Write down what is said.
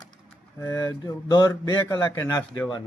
દર 2 કલાકે નાશ દેવાનો.